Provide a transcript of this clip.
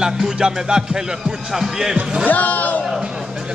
La tuya me da que lo escuchas bien.